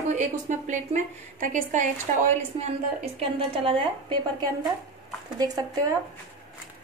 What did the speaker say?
एक उसमें प्लेट में, ताकि इसका एक्स्ट्रा ऑयल इसके अंदर चला जाए, पेपर के अंदर। तो देख सकते हो आप।